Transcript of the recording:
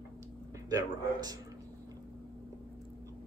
That rocks.